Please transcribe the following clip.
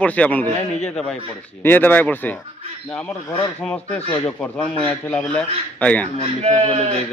ପଡ଼୍ସି ଆପଣଙ୍କୁ? ନାଇଁ, ନିଜେ ଦେବାକେ ପଡ଼୍ସି। ନିଜେ ଦେବାକେ ପଡ଼୍ସି। ହଁ। ନା, ଆମର ଘରର ସମସ୍ତେ ସହଯୋଗ କରସନ୍। ମୁଇଁ ଥିଲା ବେଲେ ଆଜ୍ଞା। ମୋର୍ ମିସେସ୍ ବେଲେ।